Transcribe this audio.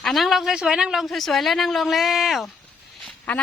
อ่ะ นั่งลงสวยๆ นั่งลงสวยๆ แล้ว นั่งลงแล้ว อ่ะ